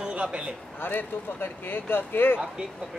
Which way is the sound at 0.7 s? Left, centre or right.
Left.